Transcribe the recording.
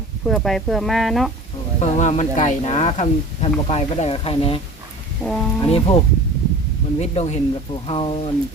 เพื่อไปเพื่อมาเนาะ เพิ่มว่ามันไกลนะคันบ่ไกลบ่ได้ก็ใครแน่ อันนี้พวกมันวิทย์ดงเห็นแบบพวกเฮา